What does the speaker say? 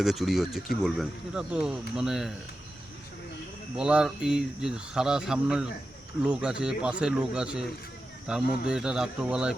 থেকে চুরি হচ্ছে, কি বলবেন? এটা তো মানে বলার এই যে সারা সামনের লোক আছে, পাশে লোক আছে, তার মধ্যে এটা রাত্রবেলায়।